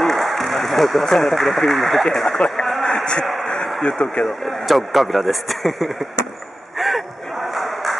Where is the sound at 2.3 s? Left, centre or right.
Centre.